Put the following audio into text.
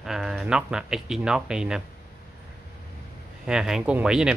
Inox nè, Inox này nè. Hãng của Mỹ anh em.